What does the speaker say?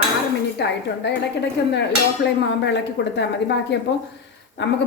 6 minute ആയിട്ടുണ്ട്. ഇടയ്ക്കിടയ്ക്ക് ഒന്ന് ലോ ഫ്ലെയിം ആകുമ്പോൾ ഇളക്കി കൊടുത്താൽ മതി. ബാക്കിയപ്പോൾ നമുക്ക്.